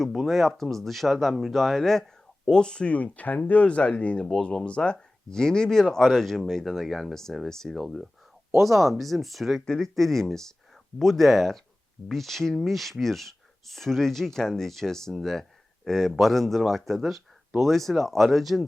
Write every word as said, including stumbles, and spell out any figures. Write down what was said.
Buna yaptığımız dışarıdan müdahale o suyun kendi özelliğini bozmamıza, yeni bir aracın meydana gelmesine vesile oluyor. O zaman bizim süreklilik dediğimiz bu değer biçilmiş bir süreci kendi içerisinde e, barındırmaktadır. Dolayısıyla aracın